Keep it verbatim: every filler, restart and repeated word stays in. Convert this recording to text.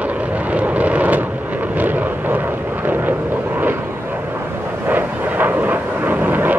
(no speech)